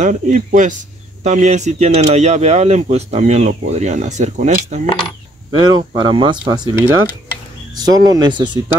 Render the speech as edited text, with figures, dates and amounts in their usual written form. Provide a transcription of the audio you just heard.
Y pues también si tienen la llave Allen, pues también lo podrían hacer con esta, miren. Pero para más facilidad, solo necesitamos.